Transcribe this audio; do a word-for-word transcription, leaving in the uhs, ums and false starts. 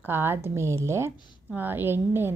ಕಾದ ಮೇಲೆ ಎಣ್ಣೆ.